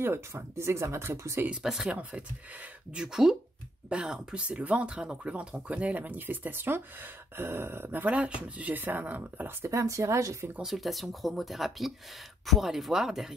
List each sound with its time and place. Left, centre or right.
0.0 s speech: right
1.5 s speech: centre; by 7.9 s right
7.9 s speech: right
9.7 s speech: right
10.6 s speech: centre